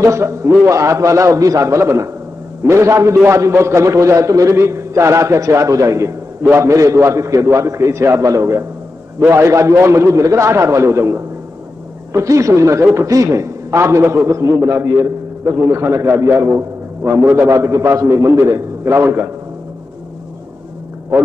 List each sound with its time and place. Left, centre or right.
0.0 s a man's voice: right
17.5 s a man's voice: right